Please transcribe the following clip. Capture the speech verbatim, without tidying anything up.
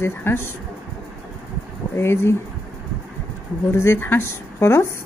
حشو، وادي غرزة حشو. خلاص.